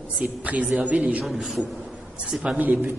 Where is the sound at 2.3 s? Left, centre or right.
Centre.